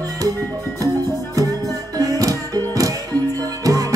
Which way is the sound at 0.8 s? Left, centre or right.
Right.